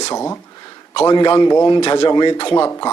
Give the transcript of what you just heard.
건강보험 재정의 통합과.